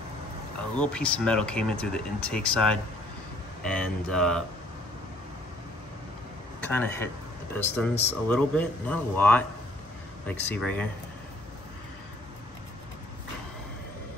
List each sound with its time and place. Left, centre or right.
0.7 s speech: centre
6.6 s speech: centre